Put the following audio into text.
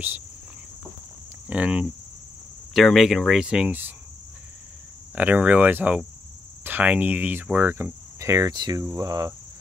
And they were making racings. I didn't realize how tiny these were compared to